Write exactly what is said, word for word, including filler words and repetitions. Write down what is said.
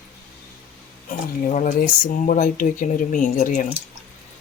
വളരെ സിമ്പിളായിട്ട് വെക്കുന്ന ഒരു മീൻ കറിയാണ്.